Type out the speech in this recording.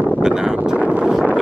Benaamt.